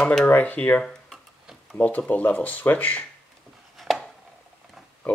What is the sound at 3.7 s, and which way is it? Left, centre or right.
Chopping, centre.